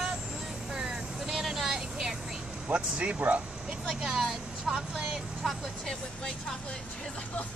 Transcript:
Blue, or banana nut, and carrot cream. What's zebra? It's like a chocolate chip with white chocolate drizzle.